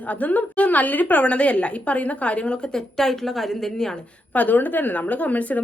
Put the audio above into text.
അതൊന്നും നല്ലൊരു പ്രവണതയല്ല. ഈ പറയുന്ന കാര്യങ്ങളൊക്കെ തെറ്റായിട്ടുള്ള കാര്യം തന്നെയാണ്. അപ്പൊ അതുകൊണ്ട് തന്നെ നമ്മൾ കമന്റ്സ്.